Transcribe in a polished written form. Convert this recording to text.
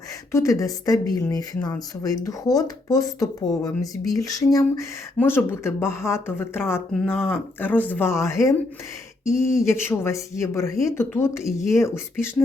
Тут іде стабільний фінансовий доход поступовим збільшенням, може бути багато витрат на розваги. І якщо у вас є борги, то тут є успішне.